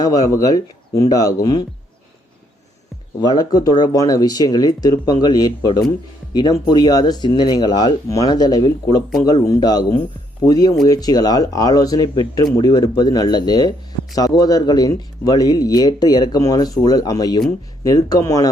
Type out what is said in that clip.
வரவுகள் உண்டாகும். வழக்கு தொடர்பான விஷயங்களில் திருப்பங்கள் ஏற்படும். இனம் புரியாத சிந்தனைகளால் மனதளவில் குழப்பங்கள் உண்டாகும். புதிய முயற்சிகளால் ஆலோசனை பெற்று முடிவெடுப்பது நல்லது. சகோதரர்களின் வழியில் ஏற்ற இறக்கமான சூழல் அமையும். நெருக்கமான.